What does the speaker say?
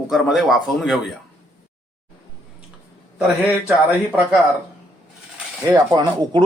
कुकरमध्ये वाफवून घेऊया. तर हे चारही प्रकार हे आपण उकडून.